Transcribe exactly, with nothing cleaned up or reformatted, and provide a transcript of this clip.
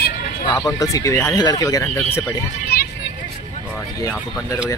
वहाँ पर अंकल सीटी बजा रहे हैं, लड़के वगैरह अंदर घुसे पड़े हैं। और ये यहाँ पर बंदर वगैरह।